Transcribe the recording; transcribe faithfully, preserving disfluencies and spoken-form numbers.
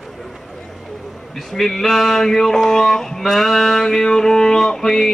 بسم الله الرحمن الرحيم.